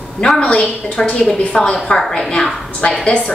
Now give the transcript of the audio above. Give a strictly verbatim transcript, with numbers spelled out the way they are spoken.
Normally, the tortilla would be falling apart right now, like this.